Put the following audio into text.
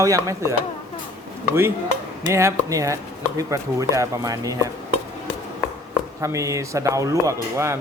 เอายังแม่เสือ อุ้ยนี่ครับนี่ฮะน้ำพริกปลาทูจะประมาณนี้ครับ ถ้ามีสะเดาลวกหรือว่า